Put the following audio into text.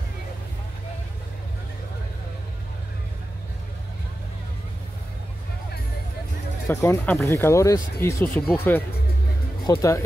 Está con amplificadores y su subwoofer JLA.